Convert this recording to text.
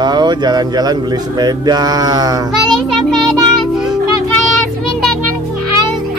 Jalan-jalan beli sepeda. Beli sepeda Kakak Yasmin dengan.